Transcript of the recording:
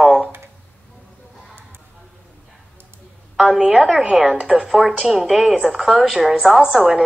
On the other hand, the 14 days of closure is also an